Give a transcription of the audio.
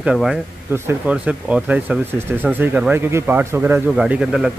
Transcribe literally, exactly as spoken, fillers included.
करवाएं तो सिर्फ और सिर्फ authorise service station से ही करवाएं, क्योंकि पार्ट्स वगैरह जो गाड़ी के अंदर लगते